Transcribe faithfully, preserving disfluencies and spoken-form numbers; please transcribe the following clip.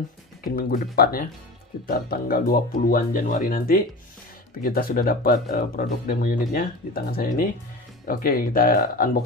Mungkin minggu depannya, sekitar tanggal dua puluhan Januari nanti. Kita sudah dapat uh, produk demo unitnya di tangan saya ini. Oke, kita unboxing.